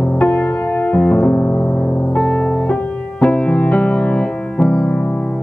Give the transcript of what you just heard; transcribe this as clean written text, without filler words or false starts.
(no speech)